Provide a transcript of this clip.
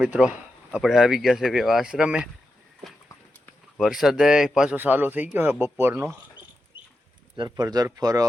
મિત્રો, આપણે આવી ગયા છે આશ્રમે. વરસાદ પાછો ચાલુ થઈ ગયો છે બપોરનો, ઝરફર ઝરફર.